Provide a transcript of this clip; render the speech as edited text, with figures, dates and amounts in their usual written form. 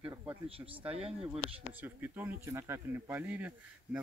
Во-первых, в отличном состоянии, выращено все в питомнике, на капельном поливе, на